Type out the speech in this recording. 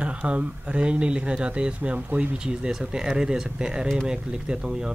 हम रेंज नहीं लिखना चाहते, इसमें हम कोई भी चीज़ दे सकते हैं, एरे दे सकते हैं। एरे में एक लिख देता हूँ यहाँ।